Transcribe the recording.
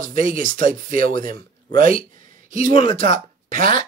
Vegas type feel with him, right? He's one of the top. Pat.